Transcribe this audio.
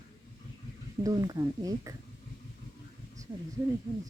दोन खांब, एक, sorry sorry sorry.